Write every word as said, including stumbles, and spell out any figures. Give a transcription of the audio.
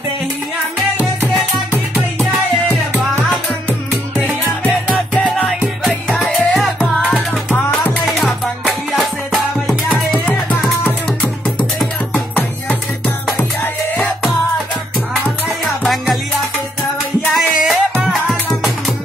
देहिया में लेसे लागी भैया ए बालम, देहिया में लसे लागी भैया ए बालम, आ लैया बंगलिया से दवैया ए बालम, देहिया से दवैया ए बालम, आ लैया बंगलिया से दवैया ए बालम।